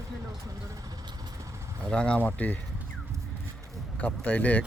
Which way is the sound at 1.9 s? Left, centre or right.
Centre.